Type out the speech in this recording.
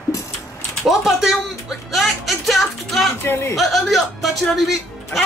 Opa, tem um... O que tem ali? Ali, ó, tá atirando em mim.